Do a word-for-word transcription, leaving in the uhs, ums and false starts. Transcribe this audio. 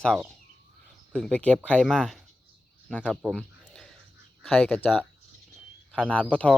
ช้า เพิ่งไปเก็บไข่มานะครับผม ไข่ก็จะ ขนาดบ่เทอ